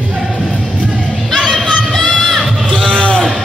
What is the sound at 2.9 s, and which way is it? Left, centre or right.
Sheep, left.